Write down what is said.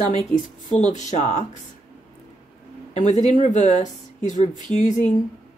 Stomach is full of sharks. And with it in reverse, he's refusing.